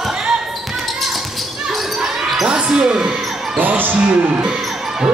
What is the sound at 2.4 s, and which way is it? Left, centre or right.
Basketball bounce, centre.